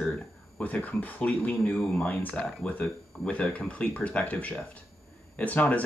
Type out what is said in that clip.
With a completely new mindset, with a complete perspective shift. It's not as